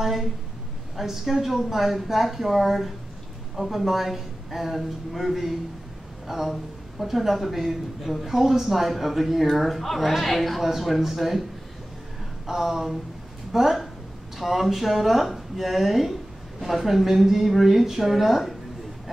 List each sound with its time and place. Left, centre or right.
0.0 s a man's voice: centre
12.4 s a man's voice: centre